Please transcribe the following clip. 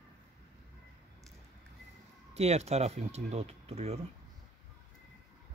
Diğer tarafınkini de oturtturuyorum.